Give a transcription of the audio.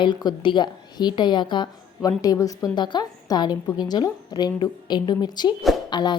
Oil కొద్దిగా heat అయ్యాక 1 table spoon దాకా తాలింపు గింజలు, 2 ఎండుమిర్చి, అలాగే.